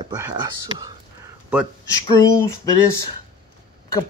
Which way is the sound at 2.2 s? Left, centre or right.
Centre.